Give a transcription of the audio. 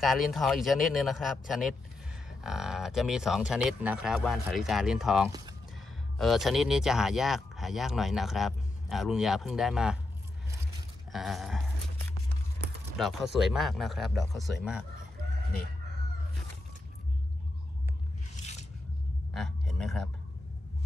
การลิ้นทองอีกชนิดหนึ่งนะครับ ชนิด จะมี2ชนิดนะครับว่านสาริกาลิ้นทอง ชนิดนี้จะหายากหน่อยนะครับลุงยาเพิ่งได้มา ดอกเขาสวยมากนะครับ ดอกเขาสวยมาก นี่ เห็นไหมครับ